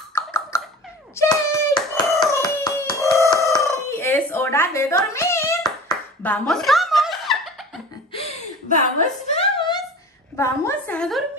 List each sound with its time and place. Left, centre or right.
0.1 s a sound: centre
1.7 s hands: centre
3.3 s fowl: centre
8.1 s chuckle: left
9.0 s a sound: left
10.3 s a woman's voice: centre